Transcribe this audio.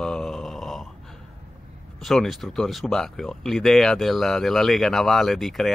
Sono istruttore subacqueo. L'idea della Lega Navale di creare